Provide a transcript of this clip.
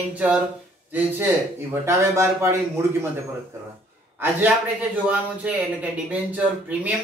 Debenture જે છે એ વટાવે બહાર પાડી મૂળ કિંમતે પરત કરવા. આજે આપણે જે જોવાનું છે એટલે કે ડિબેન્ચર પ્રીમિયમ.